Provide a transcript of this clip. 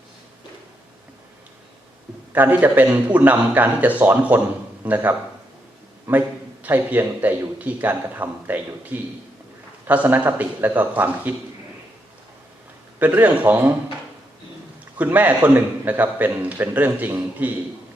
การที่จะเป็นผู้นำการที่จะสอนคนนะครับ ไม่ใช่เพียงแต่อยู่ที่การกระทำแต่อยู่ที่ ทัศนคติและก็ความคิด เป็นเรื่องของ คุณแม่คนหนึ่งนะครับเป็นเรื่องจริงที่